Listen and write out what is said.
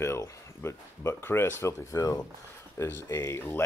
Phil, but Chris, Filthy Phil, is a